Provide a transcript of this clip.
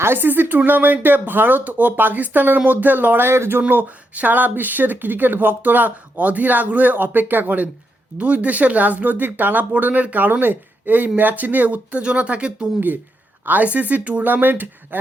ICC টুর্নামেন্টে ভারত ও পাকিস্তানের মধ্যে লড়াইয়ের জন্য সারা বিশ্বের ক্রিকেট ভক্তরা অধীর আগ্রহে অপেক্ষা করেন। দুই দেশের রাজনৈতিক টানাপোড়েনের কারণে এই ম্যাচ নিয়ে উত্তেজনা থাকে তুঙ্গে। ICC tournament.